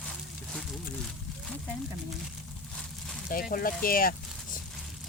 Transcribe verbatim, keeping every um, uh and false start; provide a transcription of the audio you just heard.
ไม่ใส่น้ำกันยัง ใส่คนละแจ